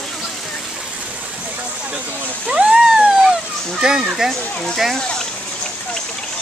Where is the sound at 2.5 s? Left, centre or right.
Centre.